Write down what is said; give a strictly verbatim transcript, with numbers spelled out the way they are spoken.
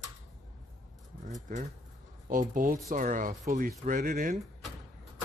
Right there. All bolts are uh, fully threaded in.